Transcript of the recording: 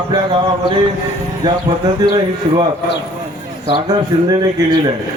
आपल्या गावामध्ये ज्या पद्धतीने ही सुरुवात सागर शिंदेने केलेली आहे.